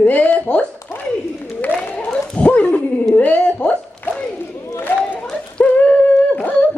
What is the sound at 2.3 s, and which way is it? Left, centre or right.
Dog, left.